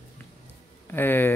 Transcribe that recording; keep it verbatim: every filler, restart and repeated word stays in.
É.